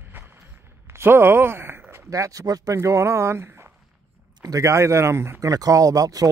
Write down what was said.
So that's what's been going on. The guy that I'm going to call about solar.